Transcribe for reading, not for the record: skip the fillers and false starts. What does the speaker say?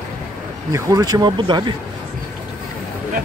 Не хуже, чем Абу-Даби.